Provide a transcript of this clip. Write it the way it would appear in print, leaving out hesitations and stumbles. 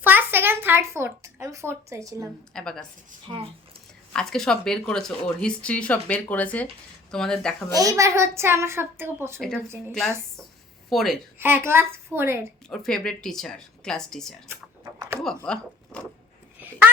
First, second, third, fourth. আমি fourth হয়েছিলাম। অ্যাবাকাসে। হ্যাঁ। আজকে সব বের করেছে, ওর হিস্ট্রি সব বের করেছে, তোমাদের দেখাবে। এইবার হচ্ছে আমার সব থেকে এটা পছন্দের জিনিস। ক্লাস ফোরের। হ্যাঁ, ক্লাস ফোরের। ওর favourite teacher, class teacher. ও বাবা।